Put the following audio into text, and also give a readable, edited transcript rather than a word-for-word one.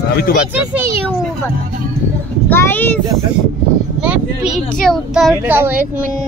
अभी तू बात कर। पीछे से यूं गाइस, मैं पीछे उतरता हूँ एक मिनट।